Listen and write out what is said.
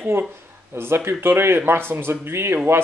За півтори, максимум за дві у вас.